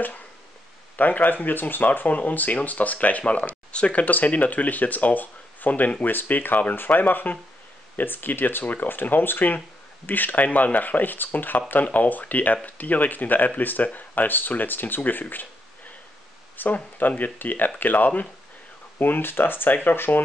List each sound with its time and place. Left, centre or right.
0.9 s speech: left
4.0 s speech: left
16.5 s speech: left